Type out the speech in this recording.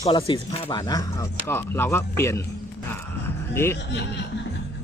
ก้อนละ45 บาทนะก็เราก็เปลี่ยน อันนี้นี่นี่